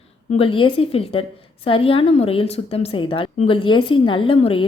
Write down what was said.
உங்கள் AC filter சரியான முறையில் சுத்தம் செய்தால் உங்கள் ஏசி நல்ல முறையில்.